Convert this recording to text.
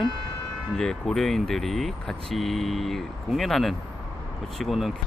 이제 고려인들이 같이 공연하는 치고는.